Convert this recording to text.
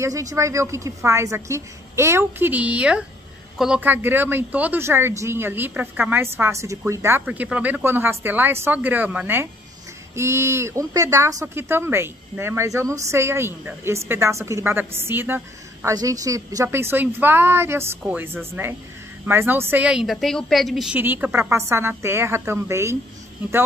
E a gente vai ver o que que faz aqui. Eu queria colocar grama em todo o jardim ali pra ficar mais fácil de cuidar, porque pelo menos quando rastelar é só grama, né? E um pedaço aqui também, né? Mas eu não sei ainda. Esse pedaço aqui debaixo da piscina, a gente já pensou em várias coisas, né? Mas não sei ainda. Tem o pé de mexerica pra passar na terra também. Então,